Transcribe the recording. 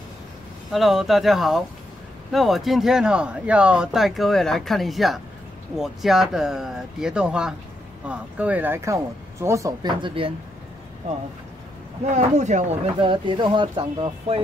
Hello，大家好。那我今天要带各位来看一下我家的蝶豆花啊。各位来看我左手边这边啊。那目前我们的蝶豆花长得非